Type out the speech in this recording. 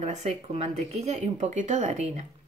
Engraséis con mantequilla y un poquito de harina.